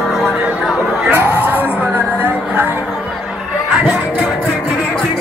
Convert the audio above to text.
One.